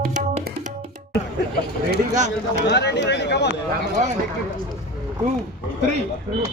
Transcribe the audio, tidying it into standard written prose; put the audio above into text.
Ready का? Ready, ready, come on. 1, 2, 3.